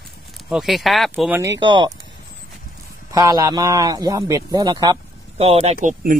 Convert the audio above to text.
โอเคครับ ผมวันนี้ก็ พาหลานมายามเบ็ดแล้วนะครับ ก็ได้กบหนึ่ง